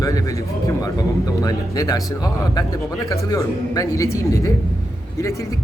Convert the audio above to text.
Böyle böyle bir fikrim var. Babam da onayladı. Ne dersin? Aa, ben de babana katılıyorum. Ben ileteyim dedi. İletildik.